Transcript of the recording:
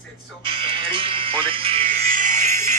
Or the.